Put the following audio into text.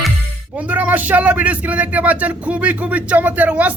বন্ধুরা মাশাআল্লাহ, ভিডিও স্ক্রিনে দেখতে পাচ্ছেন খুবই খুবই চমৎকার।